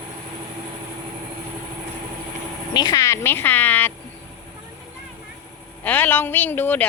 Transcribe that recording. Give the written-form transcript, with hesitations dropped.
ไม่ขาดไม่ขาด เออ ลองวิ่งดูเดี๋ยว